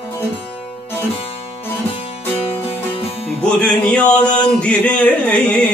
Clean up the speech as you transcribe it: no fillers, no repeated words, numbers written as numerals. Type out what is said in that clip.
Bu dünyanın direği.